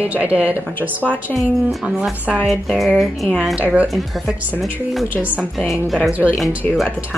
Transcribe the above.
I did a bunch of swatching on the left side there, and I wrote imperfect symmetry, which is something that I was really into at the time.